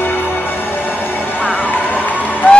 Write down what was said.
Wow.